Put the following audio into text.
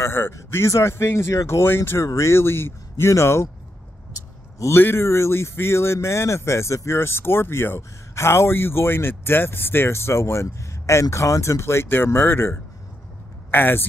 Her. These are things you're going to really, you know, literally feel and manifest. If you're a Scorpio, how are you going to death stare someone and contemplate their murder as